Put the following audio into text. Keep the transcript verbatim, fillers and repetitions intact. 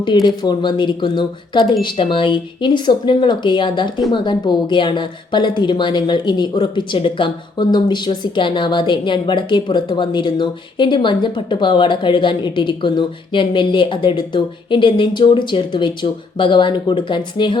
കുട്ടിയുടെ ഫോൺ വന്നിരിക്കുന്നു. കഥ ഇഷ്ടമായി. ഇനി സ്വപ്നങ്ങളൊക്കെ യാഥാർത്ഥ്യമാകാൻ പോവുകയാണ്. പല തീരുമാനങ്ങൾ ഇനി ഉറപ്പിച്ചെടുക്കാം. ഒന്നും വിശ്വസിക്കാനാവാതെ ഞാൻ വടക്കേ പുറത്ത് വന്നിരുന്നു. എന്റെ മഞ്ഞ പട്ടുപാവാട കഴുകാൻ ഇട്ടിരിക്കുന്നു. ഞാൻ മെല്ലെ അതെടുത്തു. എന്റെ നെഞ്ചോട് ചേർത്ത് വെച്ചു. ഭഗവാന് കൊടുക്കാൻ സ്നേഹ.